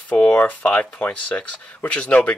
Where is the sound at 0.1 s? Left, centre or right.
Left.